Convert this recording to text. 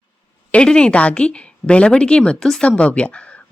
ಎರಡನೇದಾಗಿ ಬೆಳವಣಿಗೆ ಮತ್ತು ಸಂಭಾವ್ಯ.